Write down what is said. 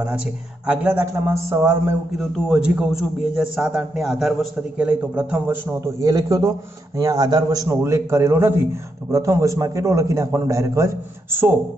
છે. આગલા દાખલામાં સવાલમાં એવું કીધું હતું, હજી કહું છું, 2007-8ને આધાર વર્ષ તરીકે લઈ તો પ્રથમ વર્ષનો હતો એ લખ્યો હતો. અહીંયા આધાર વર્ષનો ઉલ્લેખ કરેલો નથી, તો પ્રથમ વર્ષમાં કેટલો લખી નાખવાનો? ડાયરેક્ટ જ 100.